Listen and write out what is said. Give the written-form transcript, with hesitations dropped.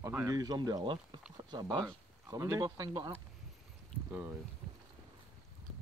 I can give you somebody a lift. What's a bus? Somebody? Bus thing, but not. Oh, yeah.